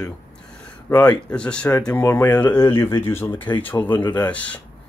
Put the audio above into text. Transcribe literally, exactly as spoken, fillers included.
Right, as I said in one of my earlier videos on the K twelve hundred S,